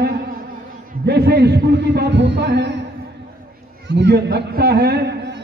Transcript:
जैसे स्कूल की बात होता है, मुझे लगता है।